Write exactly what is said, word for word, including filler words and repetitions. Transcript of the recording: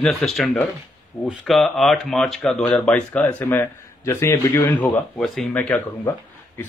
Business standard, उसका आठ मार्च का दो हज़ार बाईस का, ऐसे मैं जैसे ये वीडियो एंड होगा वैसे ही मैं क्या करूंगा। इस।